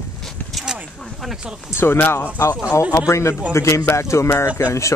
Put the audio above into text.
So now I'll bring the game back to America and show.